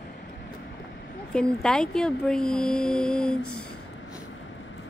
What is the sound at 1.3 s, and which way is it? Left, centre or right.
Speech, centre.